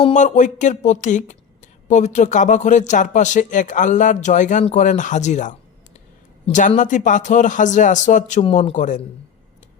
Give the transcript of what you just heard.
উম্মার ঐক্যের প্রতীক পবিত্র কাবাঘরের চারপাশে এক আল্লাহর জয়গান করেন হাজিরা। জান্নাতি পাথর হাজরে আসওয়াদ চুম্বন করেন।